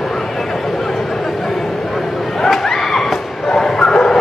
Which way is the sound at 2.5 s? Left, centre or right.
Centre.